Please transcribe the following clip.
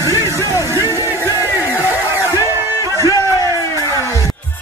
DJ.